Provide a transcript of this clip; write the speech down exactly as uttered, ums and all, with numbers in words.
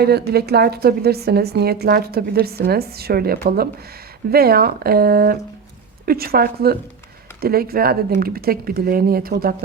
Dilekler tutabilirsiniz, niyetler tutabilirsiniz. Şöyle yapalım. Veya e, üç farklı dilek veya dediğim gibi tek bir dileğe, niyete odaklanabilirsiniz.